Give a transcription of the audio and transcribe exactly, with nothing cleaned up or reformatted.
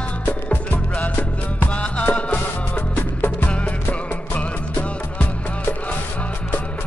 Is a Rasta man coming from Boston.